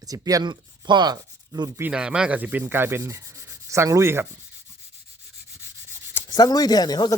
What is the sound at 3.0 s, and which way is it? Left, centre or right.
Rub, right.